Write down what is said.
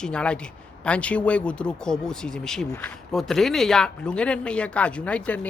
ကြေညာလိုက်တယ်။ဘန်ချီဝဲကိုသူတို့ခေါ်ဖို့အစီအစဉ်မရှိဘူး။ဟိုသတင်းတွေရလွန်ခဲ့တဲ့2ရက်က United န